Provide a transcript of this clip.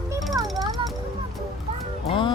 ที่บอกว่าเราขึ้นมาดูได้ อ๋อ